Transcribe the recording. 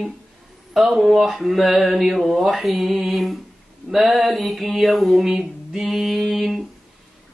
الرحمن الرحيم. مالك يوم الدين.